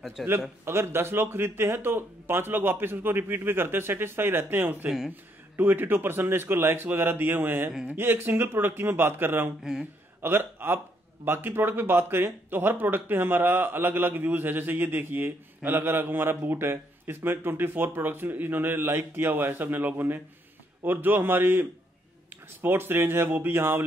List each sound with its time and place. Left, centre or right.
0.2 s speech: centre
0.7 s speech: right
4.8 s speech: centre
5.1 s speech: right
9.6 s speech: centre
10.2 s speech: right